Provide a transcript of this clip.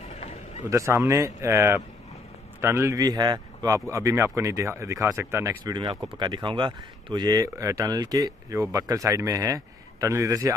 उधर सामने टनल भी है, तो आप अभी मैं आपको नहीं दिखा सकता, नेक्स्ट वीडियो में आपको पक्का दिखाऊंगा। तो ये टनल के जो बक्कल साइड में है, टनल इधर से।